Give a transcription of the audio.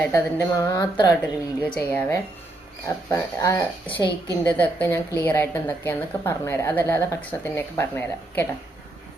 അതിന്റെ മാത്രമായിട്ടൊരു വീഡിയോ ചെയ്യാവേ. അപ്പം ആ ഷെയ്ക്കിന്റെതൊക്കെ ഞാൻ ക്ലിയറായിട്ട് എന്തൊക്കെയാണെന്നൊക്കെ പറഞ്ഞുതരാം. അതല്ലാതെ ഭക്ഷണത്തിന്റെയൊക്കെ പറഞ്ഞുതരാം കേട്ടോ.